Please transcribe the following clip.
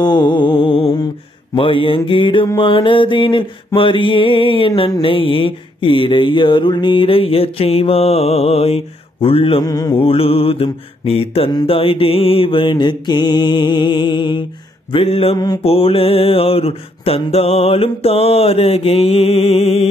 மயங்கிடும் மனதினில் மரியே என் அன்னையே, இறை அருள் நிறைய செய்வாய். உள்ளம் முழுதும் நீ தந்தாய் தேவனுக்கே, வெள்ளம் போல அருள் தந்தாலும் தாரகையே.